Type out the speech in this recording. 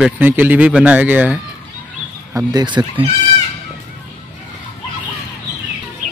बैठने के लिए भी बनाया गया है, आप देख सकते हैं।